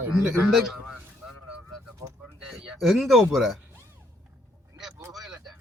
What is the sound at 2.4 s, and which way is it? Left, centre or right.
Speech, centre.